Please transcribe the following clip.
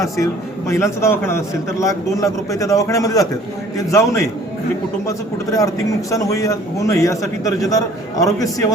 असेल, महिलांचा दवाखाना असेल तर लाख 2 लाख रुपये त्या दवाखान्यामध्ये जातात. ते जाऊ नये, म्हणजे कुटुंबाचं कुठेतरी आर्थिक नुकसान होऊ नये यासाठी दर्जेदार आरोग्य सेवा.